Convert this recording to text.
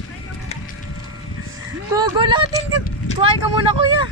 Gugulatin ka. Kuhain ka muna, kuya.